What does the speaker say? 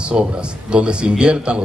Obras donde se inviertan.